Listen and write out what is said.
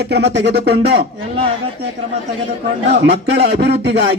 ಕ್ರಮ ತೆಗೆದುಕೊಂಡು ಎಲ್ಲ ಅಗತ್ಯ ಕ್ರಮ ತೆಗೆದುಕೊಂಡು ಮಕ್ಕಳ ಅಭಿವೃದ್ಧಿಗಾಗಿ.